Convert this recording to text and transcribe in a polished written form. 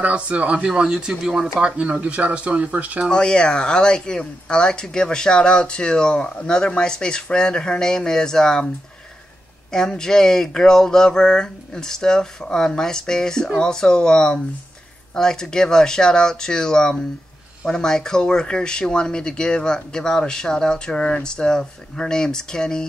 Outs on people on YouTube you want to talk, you know, give shout outs to on your first channel? Oh yeah, I like to give a shout out to another MySpace friend. Her name is MJ Girl Lover and stuff on MySpace. Also, I like to give a shout out to one of my coworkers. She wanted me to give out a shout out to her and stuff. Her name's Kenny.